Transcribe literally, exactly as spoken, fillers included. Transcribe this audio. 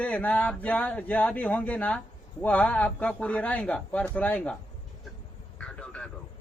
है ना, आप जहाँ जहाँ भी होंगे ना, वहाँ आपका कुरियर आएगा, पार्सल आएगा। क्या चलता है तो?